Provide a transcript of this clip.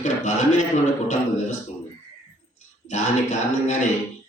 ఇక్కడ బలమైనటువంటి కుటుంబ వ్యవస్థ ఉంది. దాని కారణంగానే.